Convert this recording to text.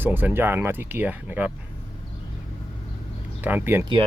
ส่งสัญญาณมาที่เกียร์นะครับ การเปลี่ยนเกียร์